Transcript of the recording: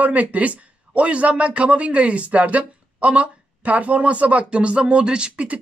Görmekteyiz. O yüzden ben Camavinga'yı isterdim. Ama performansa baktığımızda Modric bir tık